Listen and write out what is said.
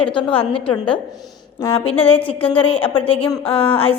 എടുത്തുകൊണ്ട് വന്നിട്ടുണ്ട്. പിന്നെ അതേ ചിക്കൻ കറി അപ്പോഴത്തേക്കും ഐസ്.